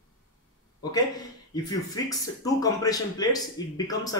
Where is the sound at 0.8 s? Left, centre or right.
Centre.